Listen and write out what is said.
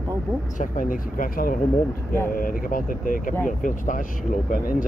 Paul Bot? Zeg mij niks. Ik werk zelf in Roermond. Ja. Ik heb hier veel stages gelopen en.